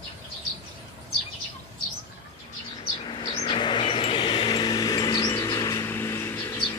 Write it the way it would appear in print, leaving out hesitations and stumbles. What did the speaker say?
(no speech)